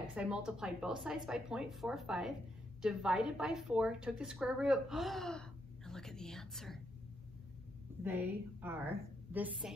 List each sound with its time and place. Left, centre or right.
0.1 s a woman's voice: centre
8.0 s a woman's voice: centre